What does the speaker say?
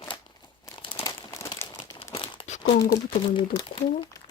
두꺼운 것부터 먼저 넣고.